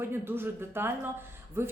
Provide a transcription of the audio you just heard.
Сьогодні дуже детально.